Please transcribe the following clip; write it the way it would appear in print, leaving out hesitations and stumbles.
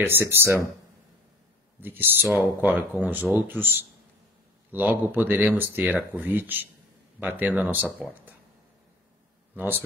Percepção de que só ocorre com os outros, logo poderemos ter a Covid batendo à nossa porta. Nós